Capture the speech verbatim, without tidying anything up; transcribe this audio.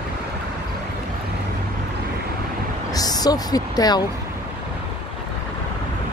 Sofitel.